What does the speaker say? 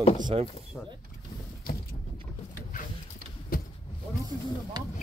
The same. What hook is in the mouth?